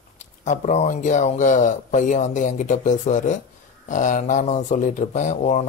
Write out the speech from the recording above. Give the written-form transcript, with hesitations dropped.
அப்புறம் இங்கே அவங்க பையன் வந்து என்கிட்ட பேசுவார், நானும் சொல்லிகிட்ருப்பேன்.